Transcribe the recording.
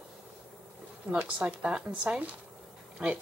Looks like that inside. It